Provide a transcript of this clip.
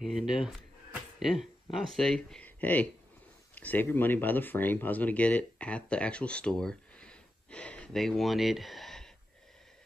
And yeah, I say, hey, save your money, buy the frame. I was gonna get it at the actual store. They wanted